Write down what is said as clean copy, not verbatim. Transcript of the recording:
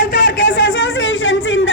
Workers Association.